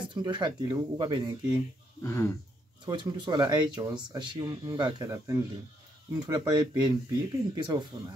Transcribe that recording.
Umuntu oshadile ukwabe nenkinga. Thola ukuthi umuntu usuka la ayeJozi, ashiye umkakhe lapha endlini. Umthola lapha e-BNB, i-BNB sewufuna.